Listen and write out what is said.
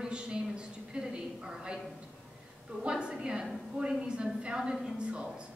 Shame and stupidity are heightened. But once again, quoting these unfounded insults,